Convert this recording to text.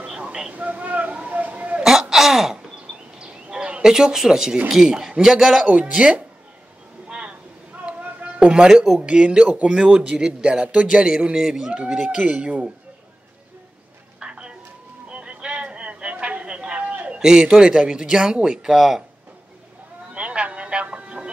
Aa, ekyokusula kireke, njagala ojje omale ogende okomewo ojjire ddala, tojja leero n'ebintu bireke eyo. Toleeta bintu, jangu wekka.